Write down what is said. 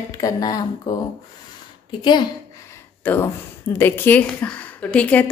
करना है हमको, ठीक है। तो देखिए, तो ठीक है।